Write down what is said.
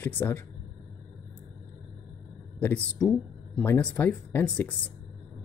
Are, that is 2, -5 and 6.